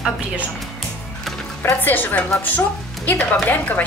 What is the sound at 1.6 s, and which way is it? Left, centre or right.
Speech, left.